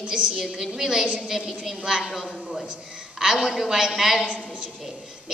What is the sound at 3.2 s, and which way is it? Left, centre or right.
A woman's voice, centre.